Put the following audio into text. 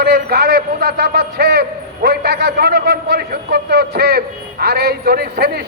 ঘাড়ে বোঝা চাপাচ্ছে, ওই টাকা জনগণ পরিশোধ করতে হচ্ছে। আর এই ধনিক শ্রেণীর।